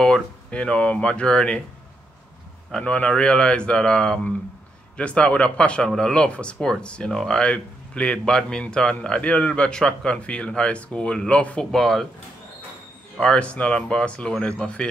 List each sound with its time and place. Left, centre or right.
0.0 s speech: centre
2.8 s speech: centre
11.7 s speech: centre
13.2 s speech: centre